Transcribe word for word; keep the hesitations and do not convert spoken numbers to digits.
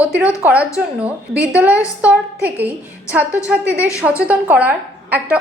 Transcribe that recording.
প্রতিরোধ করার জন্য বিদ্যালয় স্তর থেকেই ছাত্রছাত্রীদের সচেতন করার একটা।